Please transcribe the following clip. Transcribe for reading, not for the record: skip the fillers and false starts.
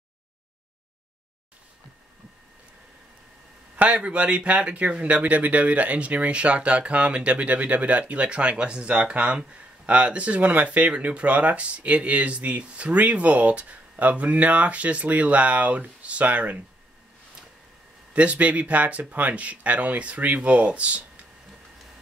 Hi everybody, Patrick here from www.engineeringshock.com and www.electroniclessons.com. This is one of my favorite new products. It is the 3-volt obnoxiously loud siren. This baby packs a punch at only 3 volts.